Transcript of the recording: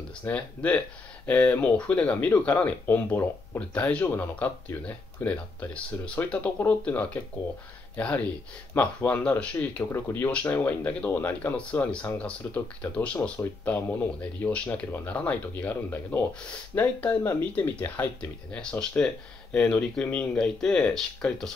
ですね。で、もう船が見るからにオンボロ、これ大丈夫なのかっていうね、船だったりする。そういったところっていうのは結構やはり不安になるし、極力利用しない方がいいんだけど、何かのツアーに参加するときってどうしてもそういったものをね、利用しなければならない時があるんだけど、大体見てみて入ってみてね、そして、乗組員がいてしっかりと。